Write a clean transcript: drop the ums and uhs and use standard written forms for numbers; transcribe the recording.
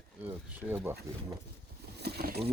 Evet, şeye bakıyorum.